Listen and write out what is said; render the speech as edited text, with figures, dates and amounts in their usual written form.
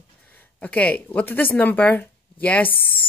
Okay, what is this number? Yes.